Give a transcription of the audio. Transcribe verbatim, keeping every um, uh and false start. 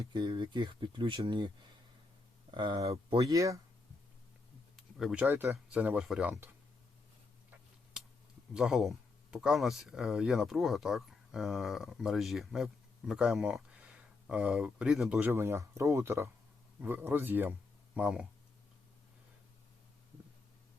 В яких підключені е, PoE, вибачайте, це не ваш варіант. Загалом, поки у нас е, є напруга, так, е, в мережі, ми вмикаємо е, рідний блок живлення роутера в роз'єм маму.